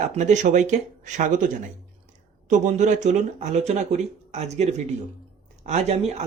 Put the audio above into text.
আপনাদের সবাইকে স্বাগত জানাই। তো বন্ধুরা, চলুন আলোচনা করি আজকের ভিডিও। আজ আমি